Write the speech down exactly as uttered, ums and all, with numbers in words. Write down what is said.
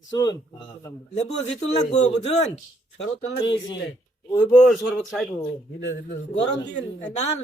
শুন। লেবু জিতুন লাগবো বুঝুন, শরবত লাগবো। এই যে। ওইব শরবত খাইবো দিলে দিলে। গরম দিন না।